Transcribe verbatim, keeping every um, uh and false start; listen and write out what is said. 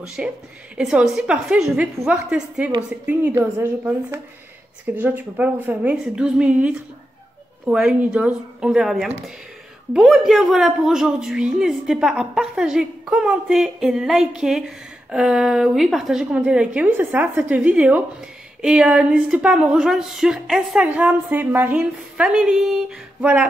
Et ça aussi, parfait, je vais pouvoir tester. Bon, c'est unidose, hein, je pense. Parce que déjà, tu peux pas le refermer. C'est douze millilitres. Ouais, unidose, on verra bien. Bon, et bien voilà pour aujourd'hui. N'hésitez pas à partager, commenter et liker. Euh, oui, partager, commenter, liker. Oui, c'est ça, cette vidéo. Et euh, n'hésitez pas à me rejoindre sur Instagram, c'est Marine Family. Voilà.